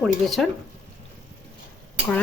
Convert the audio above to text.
পরিবেশন করা।